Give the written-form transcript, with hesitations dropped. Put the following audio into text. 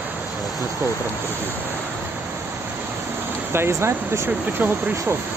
Книжкову драматургію. Та і знаєте, до чого прийшов?